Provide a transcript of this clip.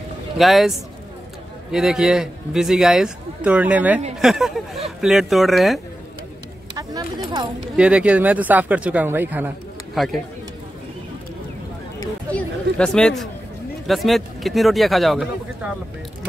Guys ये देखिए busy guys तोड़ने में प्लेट तोड़ रहे हैं। अपना भी दिखाओ। ये देखिए मैं तो साफ कर चुका हूँ भाई खाना खा के। रश्मित, रश्मित कितनी रोटियां खा जाओगे?